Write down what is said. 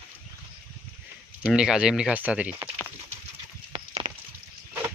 এমনি কাজ, এমনি কাজ, তাড়াতাড়ি।